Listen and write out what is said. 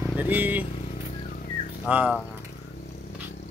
Jadi.